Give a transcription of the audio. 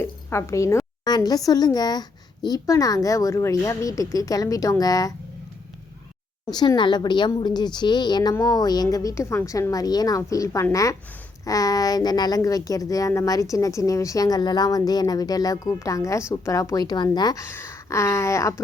அப்படின்னு கமெண்டில் சொல்லுங்கள். இப்போ நாங்கள் ஒரு வழியாக வீட்டுக்கு கிளம்பிட்டோங்க. ஃபங்க்ஷன் நல்லபடியாக முடிஞ்சிச்சு. என்னமோ எங்கள் வீட்டு ஃபங்க்ஷன் மாதிரியே நான் ஃபீல் பண்ணேன். இந்த நலங்கு வைக்கிறது அந்த மாதிரி சின்ன சின்ன விஷயங்கள்லாம் வந்து என்னை விடலை, கூப்பிட்டாங்க. சூப்பராக போயிட்டு வந்தேன். அப்புறம்.